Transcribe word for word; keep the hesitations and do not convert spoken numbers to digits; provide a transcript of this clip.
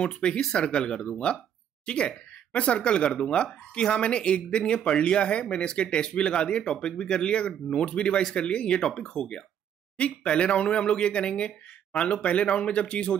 Notes पे ही circle कर दूंगा, ठीक है। मैं सर्कल कर दूंगा कि हाँ मैंने एक दिन ये पढ़ लिया है, मैंने इसके टेस्ट भी लगा दिए, टॉपिक भी कर लिया, नोट्स भी रिवाइज कर लिए, ये टॉपिक हो गया, ठीक। पहले राउंड में हम लोग ये करेंगे। मान लो पहले राउंड में जब चीज़ हो